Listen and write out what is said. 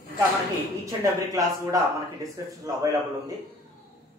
ఇంకా మనకి each and every class కూడా మనకి డిస్క్రిప్షన్లో అవైలబుల్ ఉంది.